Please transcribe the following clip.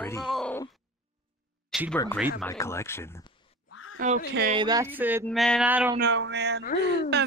Pretty. No. She'd work great in my collection. Okay, that's it, man. I don't know, man.